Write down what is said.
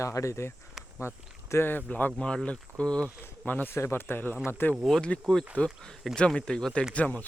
ಆಡಿದೆ. ಮತ್ತು ವ್ಲಾಗ್ ಮಾಡಲಿಕ್ಕೂ ಮನಸ್ಸೇ ಬರ್ತಾಯಿಲ್ಲ. ಮತ್ತು ಓದಲಿಕ್ಕೂ ಇತ್ತು, ಎಕ್ಸಾಮ್ ಇತ್ತು ಇವತ್ತು ಎಕ್ಸಾಮು.